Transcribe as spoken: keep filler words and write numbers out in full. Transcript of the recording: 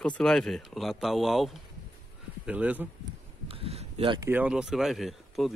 Você vai ver, lá tá o alvo, beleza? E aqui é onde você vai ver, tudo.